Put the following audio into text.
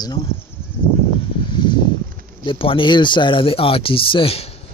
You know? They're on the hillside of the artist say.